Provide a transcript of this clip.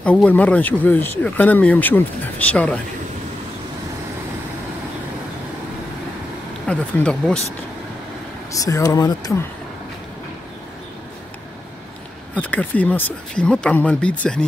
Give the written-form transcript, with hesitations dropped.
أول مرة نشوف غنم يمشون في الشارع يعني. هذا فندق بوست، السيارة مالتهم. أذكر في مطعم مال بيتزا هني.